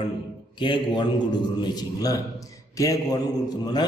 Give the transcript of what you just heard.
கேக்கு 1 கொடுக்குறோன்னு வச்சிங்களேன். கேக்கு 1 கொடுத்தோம்னா.